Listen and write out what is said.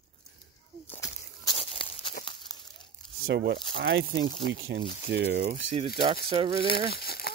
So what I think we can do, see the ducks over there?